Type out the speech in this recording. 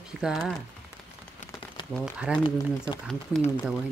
비가 뭐 바람이 불면서 강풍이 온다고.